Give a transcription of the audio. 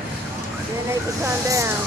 Then they can come down.